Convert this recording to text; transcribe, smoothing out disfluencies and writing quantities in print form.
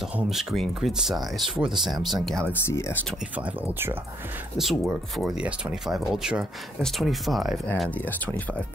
The home screen grid size for the Samsung Galaxy S25 Ultra. This will work for the S25 Ultra, S25, and the S25.